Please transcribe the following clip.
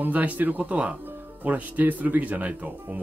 在していることは、俺は否定するべきじゃないと思う。